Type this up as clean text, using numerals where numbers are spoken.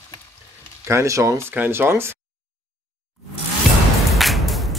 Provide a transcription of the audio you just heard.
Keine Chance, keine Chance.